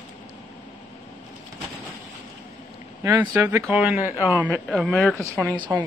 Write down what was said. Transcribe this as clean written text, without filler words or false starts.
You know, instead of they calling it America's Funniest Home.